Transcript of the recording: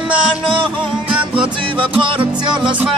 Immer nur hungern, trotz Überproduktion, lass.